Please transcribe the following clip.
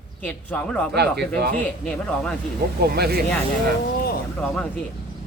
72มันออกขึ้นเป็นที่เนี่ยมันออกมาที่ ผมกลมไหมพี่ เนี่ยมันออกมาที่